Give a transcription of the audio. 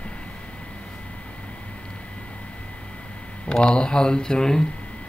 واضح هذا التمرين؟